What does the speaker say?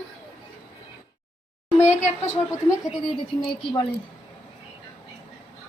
মেয়েকে একটা সবার প্রথমে খেতে দিয়ে দেখি মেয়ে কি বলে।